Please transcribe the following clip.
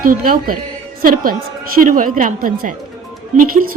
Dudhgaonkar, sarpanch, Shirwal ग्रामपंचायत. Nikhil.